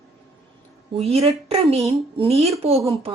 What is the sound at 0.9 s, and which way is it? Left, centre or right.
A woman's voice, right.